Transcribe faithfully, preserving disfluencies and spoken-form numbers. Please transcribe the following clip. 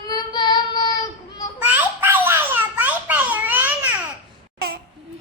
By by, by by வேணாம்.